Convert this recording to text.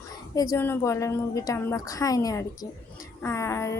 এজন্য ব্রয়লার মুরগিটা আমরা খাই না আর কি। আর।